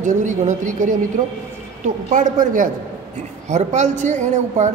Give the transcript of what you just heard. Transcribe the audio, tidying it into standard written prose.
જરૂરી ગણતરી કરીએ મિત્રો. તો ઉપાડ પર વ્યાજ, હરપાલ છે એણે ઉપાડ.